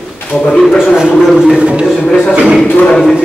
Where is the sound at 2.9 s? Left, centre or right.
Centre.